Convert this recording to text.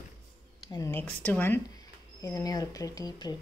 And next one, இதுவுமே ஒரு pretty.